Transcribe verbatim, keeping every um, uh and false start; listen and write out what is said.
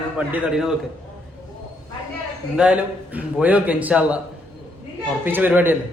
വണ്ടി തടയുന്നതൊക്കെ. എന്തായാലും പോയോക്കെ, ഇൻഷാല്ല. ഉറപ്പിച്ച പരിപാടിയല്ലേ.